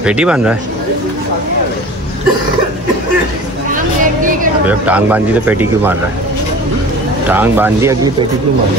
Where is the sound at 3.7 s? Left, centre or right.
Right.